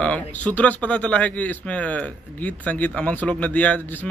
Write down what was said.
सूत्रों से पता चला है कि इसमें गीत संगीत अमन श्लोक ने दिया है, जिसमें।